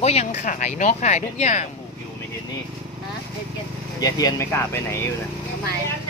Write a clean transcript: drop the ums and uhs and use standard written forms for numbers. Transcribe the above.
ก็ยังขายเนาะขายทุกอย่าง ปลูกอยู่ไม่เห็นนี่ ฮะ ยายเทียนไม่กล้าไปไหนอยู่นะ ทำไม?